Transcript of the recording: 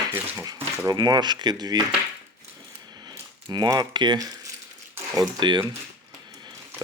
Ромашки дві, маки один.